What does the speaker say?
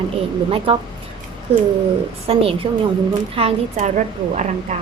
เอง หรือไม่ก็ คือเสน่ห์ช่วงนี้ของคุณค่อนข้างที่จะเลิศหรูอลังการ